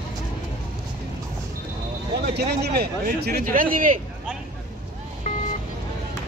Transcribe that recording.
Chiranjeevi. Chiranjeevi.